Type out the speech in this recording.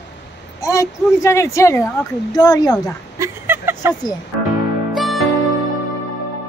ए कुड़ी जगह छेड़ ओके डर ही होता सच्ची है।